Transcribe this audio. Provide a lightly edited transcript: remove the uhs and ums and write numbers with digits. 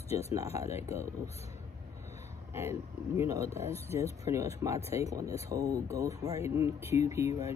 Just not how that goes. And, you know, that's just pretty much my take on this whole ghostwriting, QP writing.